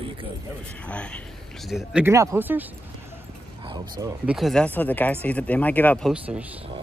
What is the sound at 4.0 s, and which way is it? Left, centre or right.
Speech, centre.